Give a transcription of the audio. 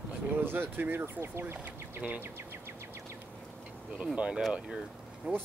So what is that, 2 meter 440? Mm-hmm. Be able to find out here. Now what's